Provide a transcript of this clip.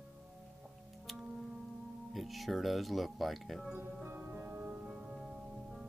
It sure does look like it.